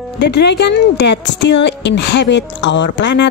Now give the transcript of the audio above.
The dragon that still inhabit our planet.